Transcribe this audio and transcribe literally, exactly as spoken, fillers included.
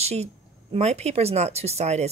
She, my paper is not two-sided.